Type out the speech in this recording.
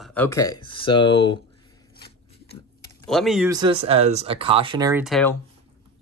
Okay, so let me use this as a cautionary tale.